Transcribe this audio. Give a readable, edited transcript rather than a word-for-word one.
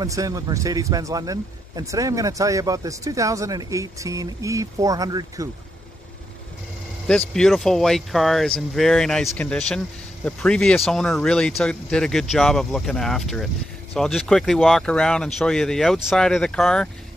Robinson with Mercedes-Benz London, and today I'm going to tell you about this 2018 E400 Coupe. This beautiful white car is in very nice condition. The previous owner really did a good job of looking after it. So I'll just quickly walk around and show you the outside of the car.